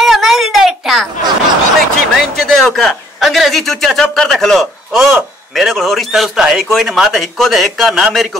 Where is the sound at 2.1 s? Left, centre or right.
Centre.